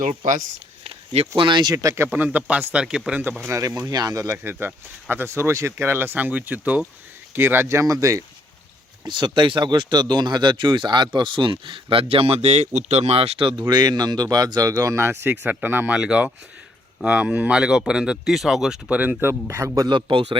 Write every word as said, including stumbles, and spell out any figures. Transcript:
जवळपास एकोणऐंशी टक्क्यापर्यंत पाच तारखेपर्यंत भरणार आहे, म्हणून हे अंदाज लक्षात घ्यायचा. आता सर्व शेतकऱ्याला सांगू इच्छितो की राज्यामध्ये सत्तावीस ऑगस्ट दोन हजार चोवीस आजपासून राज्यामध्ये उत्तर महाराष्ट्र, धुळे, नंदुरबार, जळगाव, नाशिक, सटाणा, मालेगाव अं, मालेगावपर्यंत तीस ऑगस्टपर्यंत भाग बदलत पाऊस राहील.